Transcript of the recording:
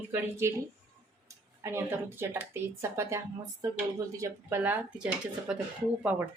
कढी केली आणि आता ऋतुजा टाकते चपात्या मस्त गोल गोल. तिच्या पप्पाला तिच्या हातच्या चपात्या खूप आवडतात.